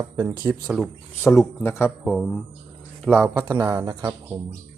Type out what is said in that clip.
เป็นคลิปสรุปนะครับผม ลาวพัฒนานะครับผม